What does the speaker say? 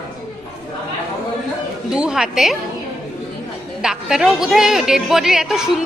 দু হাতে। ডাক্তাররাও বোধহয় ডেড বডির এত সুন্দর।